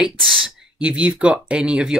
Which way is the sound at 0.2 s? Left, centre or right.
Centre.